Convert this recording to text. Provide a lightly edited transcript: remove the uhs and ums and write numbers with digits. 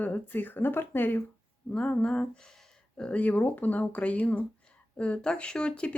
цих, на партнерів, на Європу, на Україну. Так що ті